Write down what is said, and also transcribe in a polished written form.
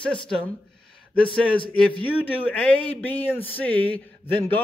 System that says if you do A, B, and C, then God